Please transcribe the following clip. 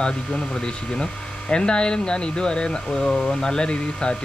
സാധിക്കുമെന്ന് പ്രതീക്ഷിക്കുന്നു. എന്തായാലും ഞാൻ ഇതുവരെ നല്ല രീതിയിൽ.